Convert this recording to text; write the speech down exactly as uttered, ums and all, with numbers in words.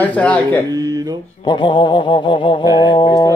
Essere anche. Eh, questo.